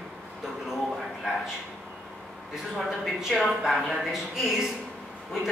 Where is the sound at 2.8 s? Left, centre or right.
Centre.